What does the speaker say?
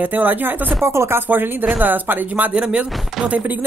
Tem horário de raio, então você pode colocar as forjas ali dentro das paredes de madeira mesmo, não tem perigo.